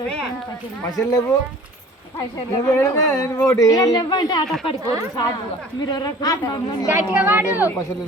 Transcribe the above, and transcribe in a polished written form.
పైసలు లేవు. లేవు, ఏడున్నాయి? నేను ఒకటి. లేవంటే ఆట పడిపోరు షాపు మీరు. గట్టిగా వాడు. పైసలు.